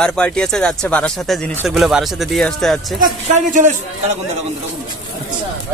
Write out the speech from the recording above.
আর party আছে, যাচ্ছে বারাসাতে, জিনিসগুলো বারাসাতে দিয়ে আসতে যাচ্ছে। চলে।